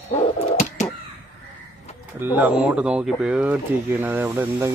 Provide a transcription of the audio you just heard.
എല്ലാം അങ്ങോട്ട് നോക്കി പേടിച്ചിരിക്കുകയാണ്. അവിടെ എന്തെങ്കിലും.